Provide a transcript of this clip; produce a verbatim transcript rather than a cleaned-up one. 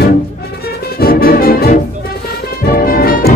(no speech)